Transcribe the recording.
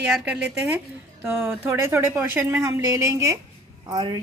तैयार कर लेते हैं। तो थोड़े थोड़े पोर्शन में हम ले लेंगे और।